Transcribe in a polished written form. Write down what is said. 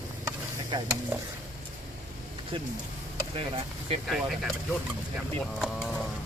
ให้ไก่มันขึ้นเรียกอะไรนะเซ็ตตัว ให้ไก่มันย่นไก่มันหด อ๋อ